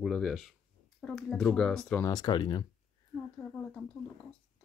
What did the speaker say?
Ogóle wiesz, Robi lepszą robotę. druga Strona skali, nie? No to ja wolę tamtą drugą.